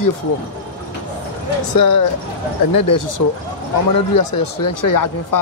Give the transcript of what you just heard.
Atiefoɔ sɛ ɛnnɛ da yi so ɔma no aduru yɛ sɛ yɛso yɛnkyerɛ yɛn adwene fa.